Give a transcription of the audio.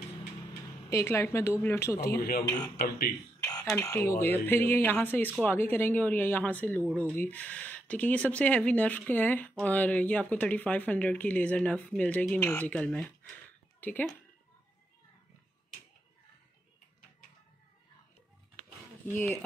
एक लाइट में दो बुलेट्स होती हैं। एम्प्टी हो गई है। फिर ये यहाँ से इसको आगे करेंगे और ये यहाँ से लोड होगी, ठीक है। ये सबसे हैवी नर्फ है और ये आपको 3500 की लेज़र नर्फ मिल जाएगी म्यूज़िकल में, ठीक है। ये।